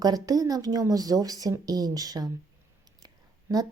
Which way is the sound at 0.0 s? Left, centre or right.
Right.